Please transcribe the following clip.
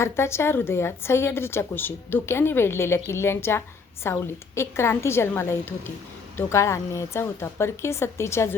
भारताच्या हृदयात, सह्याद्रीच्या कुशीत, धुक्याने वेढलेल्या किल्ल्यांच्या सावलीत एक क्रांती जन्माला येत होती. तो काळ अन्यायाचा होता. परकीय सत्तेच्या.